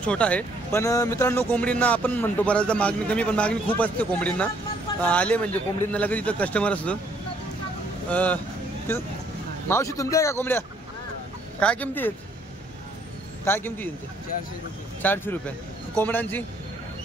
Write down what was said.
छोटा आहे पण मित्रांनो, कोंबडींना आपण म्हणतो बऱ्याचदा मागणी कमी, पण मागणी खूप असते कोंबडींना. आले म्हणजे कोंबडींना लगेच इथं कस्टमर असतो. मावशी, तुमच्या आहे का कोंबड्या? काय किमती आहेत? काय किमती आहेत? 400 रुपये. 400 रुपये. कोंबड्यांची?